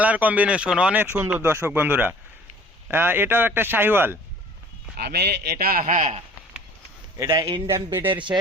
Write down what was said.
Colour combination অনেক সুন্দর দর্শক বন্ধুরা। এটাও একটা শাহিওয়াল। আমি এটা, হ্যাঁ, এটা ইন্ডিয়ান ব্রিডের।